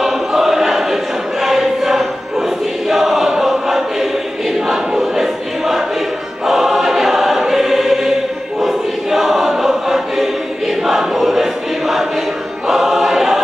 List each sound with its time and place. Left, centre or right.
0.0 s choir: centre